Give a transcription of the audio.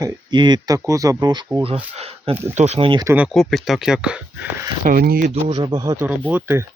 І таку заброшку вже точно ніхто не купить, так як в ній дуже багато роботи.